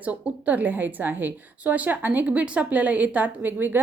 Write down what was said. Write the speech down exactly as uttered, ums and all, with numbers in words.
उत्तर लिहायचं आहे. सो अशा अनेक बिट्स आपल्याला येतात वेगवेगळ्या.